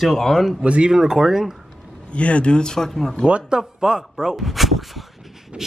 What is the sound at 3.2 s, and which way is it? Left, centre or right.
Speech, right.